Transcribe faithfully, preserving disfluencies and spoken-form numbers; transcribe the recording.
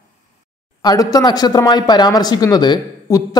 അടുത്ത നക്ഷത്രമായി പരാമർശിക്കുന്നത് ഉത്ര.